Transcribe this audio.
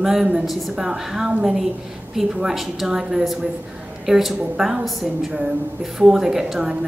Moment is about how many people are actually diagnosed with irritable bowel syndrome before they get diagnosed.